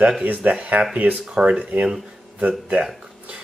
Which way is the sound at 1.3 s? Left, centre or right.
Right.